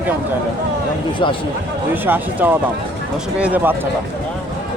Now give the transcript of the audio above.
কেমন চাইলেন? দাম 280। 280 চাওয়া দাম। দর্শক, এই যে বাচ্চাটা।